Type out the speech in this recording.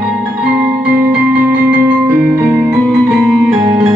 (no speech)